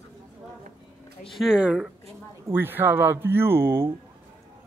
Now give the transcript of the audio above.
Here we have a view.